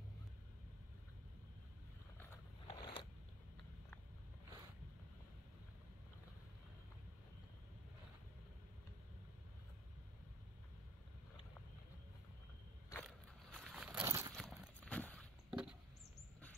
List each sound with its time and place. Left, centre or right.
2.7 s biting: centre
12.9 s a sound: centre
14.3 s clip-clop: centre